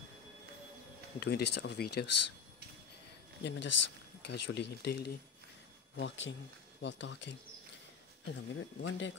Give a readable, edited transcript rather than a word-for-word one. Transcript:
Doing this type of videos, just casually, daily, walking while talking. I don't know, maybe one day.